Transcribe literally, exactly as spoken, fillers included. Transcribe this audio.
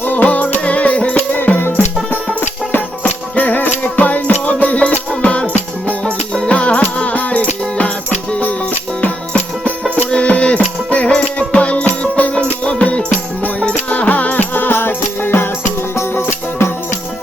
রে, কে কয় নবী আমার মরিয়া গিয়াছে? ওরে কে কয় নবী মইরা গিয়াছে?